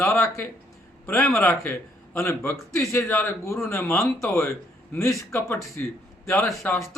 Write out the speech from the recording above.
રાખે, પ્રેમ રાખે અને ભક્તિ છે. જ્યારે ગુરુને માનતો હોય નિષ્કપટથી, ત્યારે શાસ્ત્ર.